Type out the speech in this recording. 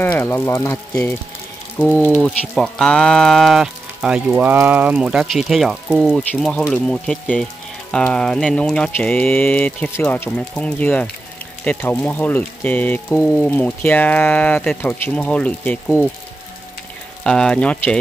Lo lo na chê cu chỉ bỏ cá vừa một đã chỉ thế nhỏ cu chỉ mua hậu lử mù thế chế nên nung nhỏ chế thiết xưa chúng mình phong dưa để thầu mua hậu lử chế cu mù thế để thầu chỉ mua hậu lử chế cu nhỏ chế.